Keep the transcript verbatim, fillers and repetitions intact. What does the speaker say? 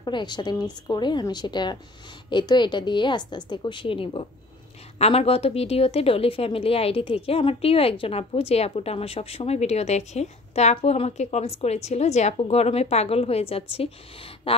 তারপরে একসাথে মিক্স করে আমি সেটা এই তো এটা দিয়ে আস্তে আস্তে কষিয়ে নিব। আমার গত ভিডিওতে ডলি ফ্যামিলি আইডি থেকে আমার প্রিয় একজন আপু, যে আপুটা আমার সবসময় ভিডিও দেখে, তো আপু আমাকে কমেন্টস করেছিল যে আপু গরমে পাগল হয়ে যাচ্ছি। তা।